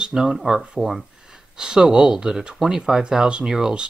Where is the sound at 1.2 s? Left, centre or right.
Centre.